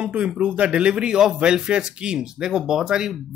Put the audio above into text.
To improve the delivery of welfare schemes. देखो बहुत सारी